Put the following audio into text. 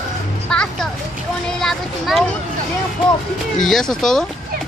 Paso, con el lave tus manos. ¿Y eso es todo?